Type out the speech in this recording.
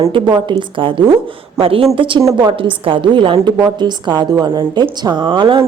Bottles కాదు, మరీ ఇంత చిన్న బాటిల్స్ కాదు, ఇలాంటి బాటిల్స్ కాదు అని అంటే చాలా.